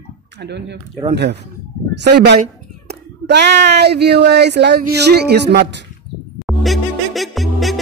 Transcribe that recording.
I don't have. You don't have. Say bye. Bye, viewers. Love you. She is not.